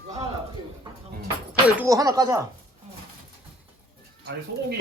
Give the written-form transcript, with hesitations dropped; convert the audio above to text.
하나 두고 하나 까자. 아니 소고기.